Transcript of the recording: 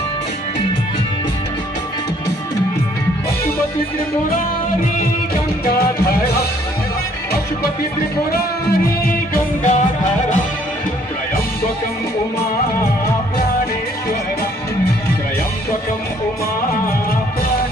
Pashupati Tripurari Gangadhara, Pashupati Tripurari Gangadhara, Trayambakam Uma Praneshwara, Trayambakam Uma.